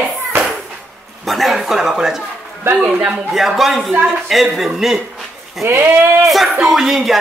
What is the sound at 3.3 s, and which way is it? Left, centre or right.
A man's voice, centre.